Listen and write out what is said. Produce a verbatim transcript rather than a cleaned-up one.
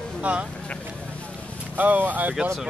Huh? Oh, I bought a We got some.